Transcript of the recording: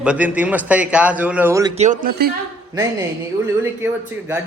બધી તેમજ થાય કે આજ ઓલી કહેવત નથી, નહીં નહીં નહીં, ઓલી કહેવત છે કે ગાડી.